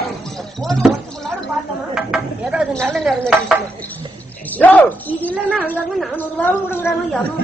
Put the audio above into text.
ஏதாவது நல்ல நேரம் கட்டிக்கணும். இது இல்லைன்னா அங்கங்க 400 ரூபாவும் கொடுக்குறாங்க, 200.